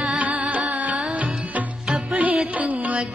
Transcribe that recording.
अपने तू।